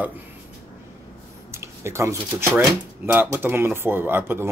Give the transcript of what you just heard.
It comes with a tray, not with aluminum foil. I put the